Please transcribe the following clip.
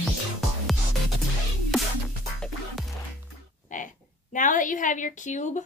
Okay. Now that you have your cube